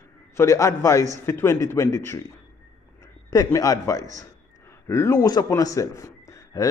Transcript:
So di advice fi 2023. Tek mi advice. Loose up unuself.